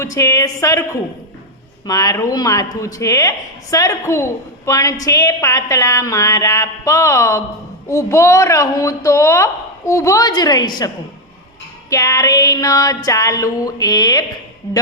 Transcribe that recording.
છે સરખું, મારું માથું છે સરખું, પણ છે પાતળા મારા પગ. ઊભો રહું તો ઊભો જ રહી શકું, ક્યારેય ન ચાલું એક.